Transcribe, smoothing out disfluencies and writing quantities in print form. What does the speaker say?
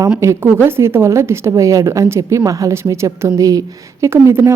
ఎక్కువగా సీత వల్ల డిస్టర్బ్ అయ్యాడు అని చెప్పి మహాలక్ష్మి చెప్తుంది. ఇక మిథున.